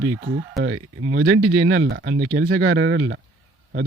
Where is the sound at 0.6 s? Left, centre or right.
Right.